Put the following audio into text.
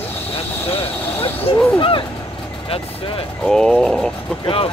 That's soot. That's soot. Oh. Go.